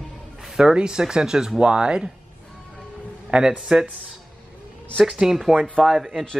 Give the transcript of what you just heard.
36 inches wide, and it sits 16.5 inches.